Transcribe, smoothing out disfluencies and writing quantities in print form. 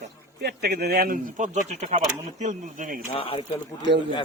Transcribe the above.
পেটটাকে যথেষ্ট খাবার, মানে তেল জমে গেছে। না, আরেকটা হলো পুঁটি।